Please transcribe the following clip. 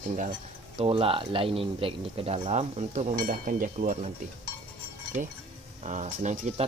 Tinggal tolak lining brake ini ke dalam untuk memudahkan dia keluar nanti. Oke, senang cerita.